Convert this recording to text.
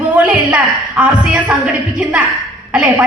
ഇതുപോലെയുള്ള RCM സംഘടിപ്പിക്കുന്ന അല്ലെ?